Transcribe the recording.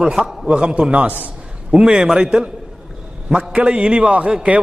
ஹக் வ கம்துன் நாஸ், உண்மையை மறைத்தல், மக்களை இழிவாக.